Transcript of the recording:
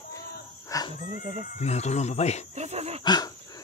Humingi ng tulong babae. Ha?